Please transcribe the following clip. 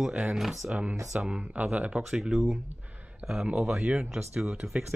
And some other epoxy glue over here just to fix